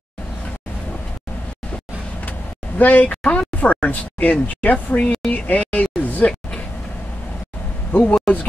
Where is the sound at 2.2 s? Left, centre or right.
Left.